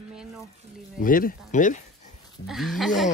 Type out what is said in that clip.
Menos libertad. Mire, mire. Bien.